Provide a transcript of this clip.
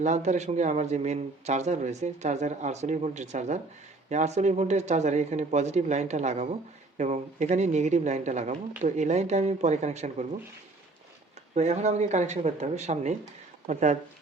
লাল তারের সঙ্গে আমার যে মেন চার্জার রয়েছে, চার্জার 48 ভোল্টের চার্জার, এই 48 ভোল্টের চার্জারে এখানে পজিটিভ লাইনটা লাগাবো এবং এখানে নেগেটিভ লাইনটা লাগাবো। তো এই লাইনটা আমি পরে কানেকশান করব। তো এখন আমাকে কানেকশান করতে হবে সামনে, অর্থাৎ।